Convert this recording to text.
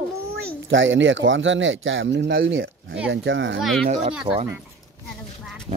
ចែកអានេះគ្រាន់សិននេះចែកមនុស្សនៅនេះហើយអញ្ចឹងអានៅអត់គ្រាន់។